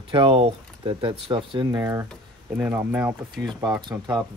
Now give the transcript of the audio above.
Tell that that stuff's in there, and then I'll mount the fuse box on top of